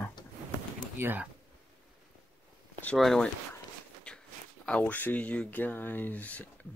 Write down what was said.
But yeah. So anyway, I will see you guys.